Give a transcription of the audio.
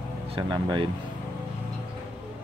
Bisa nambahin.